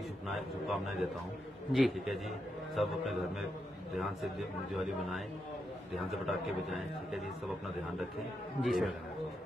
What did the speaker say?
शुभकामनाएं देता हूँ। जी। ठीक है जी, सब अपने घर में ध्यान से दिवाली मनाएं, ध्यान से पटाखे बजाएं। ठीक है जी, सब अपना ध्यान रखें। जी सर।